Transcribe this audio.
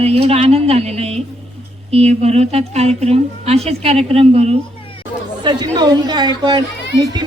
एवढा आनंद झालेला आहे की हे भरवतात कार्यक्रम, असेच कार्यक्रम भरू. सचिन भाऊ गायकवाड, नितीन.